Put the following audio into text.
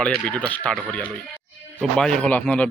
বাড়াইয়া ভিডিওটা স্টার্ট করিয়া লই। তো ভাই অকল, আপনারা।